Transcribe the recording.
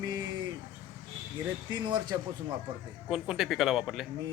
मी गेले 3 वर्षापासून वापरते. कोणकोणत्या पिकाला वापरले? मी.